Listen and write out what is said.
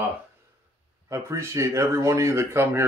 I appreciate every one of you that come here.